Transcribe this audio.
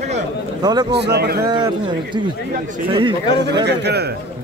السلام علیکم، خیر، ٹھیک۔ صحیح۔